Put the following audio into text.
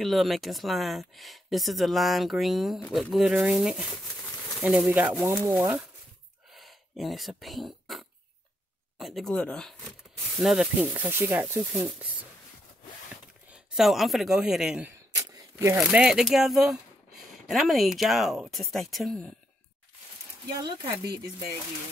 She love making slime. This is a lime green with glitter in it. And then we got one more. And it's a pink with the glitter. Another pink. So she got two pinks. So I'm going to go ahead and get her bag together. And I'm going to need y'all to stay tuned. Y'all, look how big this bag is.